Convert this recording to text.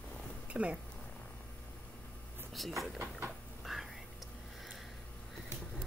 Come here. She's a good girl. All right.